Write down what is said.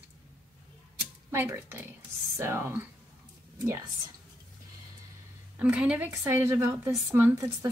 My birthday. So, yes. I'm kind of excited about this month. It's the